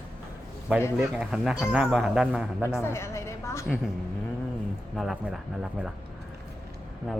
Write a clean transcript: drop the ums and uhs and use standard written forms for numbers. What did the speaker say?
ใบเล็กๆไงหันหน้ามาหันด้านมาหันด้านหน้ามา ใส่อะไรได้บ้าง อื้อหือน่ารักไหมล่ะน่ารักไหมล่ะ น่า